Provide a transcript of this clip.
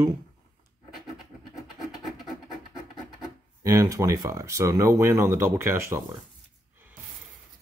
And 25. So no win on the double cash doubler.